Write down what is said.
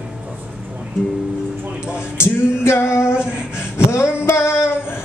To God above.